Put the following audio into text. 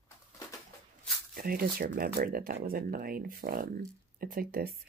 I just remembered that that was a 9 from, it's like this.